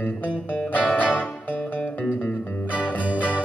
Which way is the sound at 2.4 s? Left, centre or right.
Left.